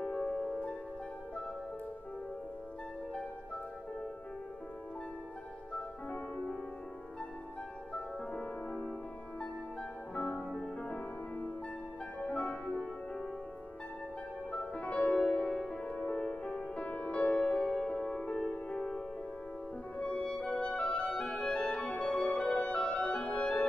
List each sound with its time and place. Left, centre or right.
0.0 s music: left
7.9 s music: left
10.9 s music: left
14.5 s music: left
15.4 s music: centre; by 17.6 s left
17.6 s music: left
18.2 s music: left
20.0 s clarinet: left
21.3 s music: left